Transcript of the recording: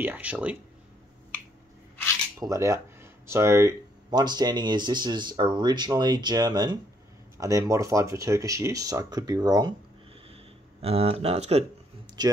Actually. Pull that out. So my understanding is this is originally German and then modified for Turkish use. I could be wrong. No, it's good.